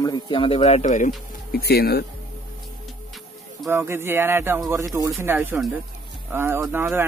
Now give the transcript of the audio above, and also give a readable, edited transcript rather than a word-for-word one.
നമ്മൾ ഫിക്സ് ചെയ്യാൻ ഇവിടെ ആയിട്ട് വരും ഫിക്സ് ചെയ്യുന്നത്. അപ്പോൾ നമുക്ക് ഇത് ചെയ്യാനായിട്ട് നമുക്ക് കുറച്ച് ടൂൾസിന്റെ ആവശ്യമുണ്ട്. ഒന്നാമത്.